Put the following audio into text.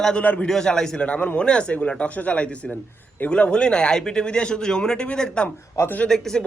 খেলাধুলার ভিডিও চালাইছিলেন, আমার মনে আছে এগুলা, টকশো চালাইতেছিলেন, এগুলা ভুলি নাই। আইপিটিভি দিয়ে শুধু যমুনা টিভি দেখতাম, অথচ দেখতেছি।